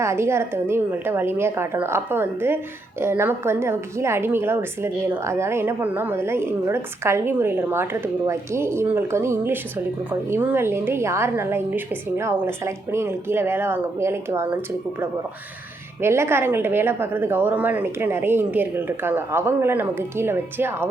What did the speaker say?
அதிகாரத்தை வந்து இவங்கள்ட்ட வலிமையாக காட்டணும். அப்போ வந்து நமக்கு கீழே அடிமைகளாக ஒரு சிலர் வேணும். அதனால் என்ன பண்ணணும்னா, முதல்ல இவங்களோட கல்வி முறையில் ஒரு மாற்றத்தை உருவாக்கி இவங்களுக்கு வந்து இங்கிலீஷை சொல்லிக் கொடுக்கணும். இவங்கள்லேருந்து யார் நல்லா இங்கிலீஷ் பேசுகிறீங்களோ அவங்கள செலக்ட் பண்ணி எங்களுக்கு கீழே வேலைக்கு வாங்கன்னு சொல்லி கூப்பிட போகிறோம். வெள்ளைக்காரங்கள்ட்ட வேலை பார்க்குறது கௌரவமாக நினைக்கிற நிறைய இந்தியர்கள் இருக்காங்க. அவங்கள நமக்கு கீழே வச்சு.